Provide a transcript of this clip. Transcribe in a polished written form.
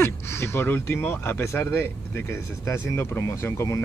Y por último, a pesar de que se está haciendo promoción como una